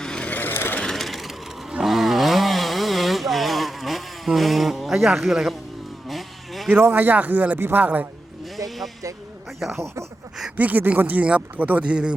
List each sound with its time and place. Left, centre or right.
0.0 s vehicle: centre
0.3 s vehicle: left
0.8 s vehicle: centre
1.7 s chainsaw: centre
6.1 s a sound: centre
6.7 s speech: right
8.5 s a sound: centre
9.6 s speech: centre
9.8 s speech: right
10.6 s speech: right